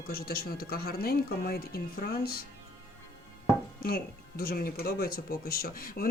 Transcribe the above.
Покажу теж, вона така гарненька, Made in France. Ну, дуже мені подобається поки що.